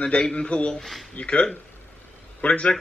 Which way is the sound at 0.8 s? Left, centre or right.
Centre.